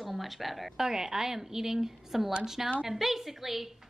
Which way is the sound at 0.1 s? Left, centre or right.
Centre.